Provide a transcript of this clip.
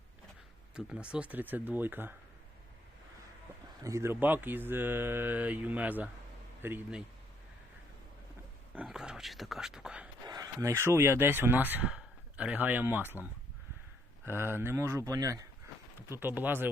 Тут насос 32. Гідробак із ЮМЗа рідний. Ну, коротше, така штука. Найшов я десь у нас ригає маслом. Не можу понять. Тут облазив.